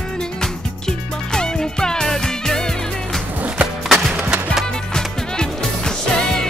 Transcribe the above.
You keep my whole body yearning. You got me so confused.